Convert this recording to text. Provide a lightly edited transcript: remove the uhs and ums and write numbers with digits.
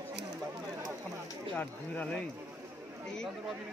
बिराद गोरालै।